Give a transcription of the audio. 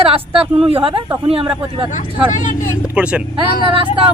রাস্তার কোনো ইয়ে হবে তখনই আমরা প্রতিবাদ ছাড়ব। করেছেন? হ্যাঁ, আমরা রাস্তা।